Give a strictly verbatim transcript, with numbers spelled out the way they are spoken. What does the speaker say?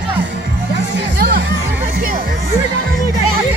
Noah, Coach Caleb.